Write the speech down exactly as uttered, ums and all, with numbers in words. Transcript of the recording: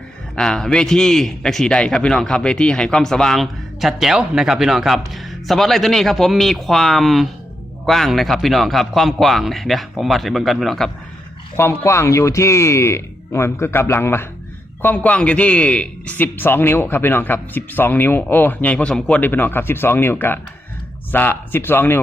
อ่าเวทีจังสีใดครับพี่น้องครับเวทีให้ความสว่างชัดแจ๋วนะครับพี่น้องครับสปอตไลท์ตัวนี้ครับผมมีความกว้างนะครับพี่น้องครับความกว้างเนี่ยเดี๋ยวผมวัดให้เบิ่งกันพี่น้องครับ ความกว้างอยู่ที่โอ้ยมันก็กลับหลังมา ความกว้างอยู่ที่ สิบสอง นิ้วครับพี่น้องครับ สิบสอง นิ้วโอ้ใหญ่พอสมควรเลยพี่น้องครับ สิบสอง นิ้วกะ สะสิบสอง นิ้ว